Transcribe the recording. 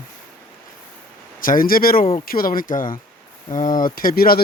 자연재배로 키우다 보니까 퇴비라든지.